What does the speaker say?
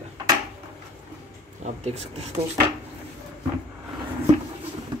आप देख सकते हैं दोस्तों।